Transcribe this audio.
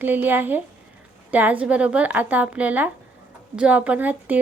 टाकलेली आहे. त्याचबरोबर आता आपल्याला जो आपण हा तीळ.